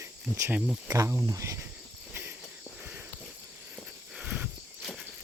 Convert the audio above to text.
Ntshai muaj kab ub no.